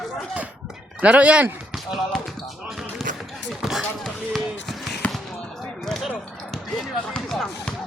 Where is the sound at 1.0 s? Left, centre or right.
Right.